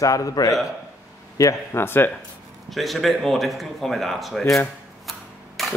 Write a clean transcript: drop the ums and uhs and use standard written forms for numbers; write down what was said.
Side of the brick. Yeah. Yeah, that's it. So it's a bit more difficult for me that. So yeah.